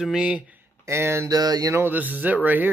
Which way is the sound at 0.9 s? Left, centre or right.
Right.